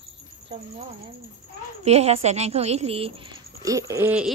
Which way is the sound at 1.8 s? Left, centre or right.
Centre.